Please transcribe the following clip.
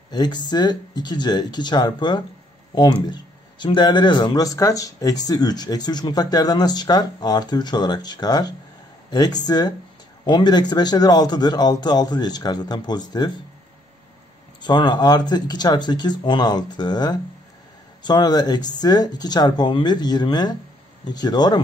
Eksi 2c 2 çarpı 11. Şimdi değerleri yazalım. Burası kaç? Eksi 3. Eksi 3 mutlak değerden nasıl çıkar? Artı 3 olarak çıkar. Eksi 11 eksi 5 nedir? 6'dır. 6 6 diye çıkar zaten, pozitif. Sonra artı 2 çarpı 8 16. Sonra da eksi 2 çarpı 11 22. Doğru mu?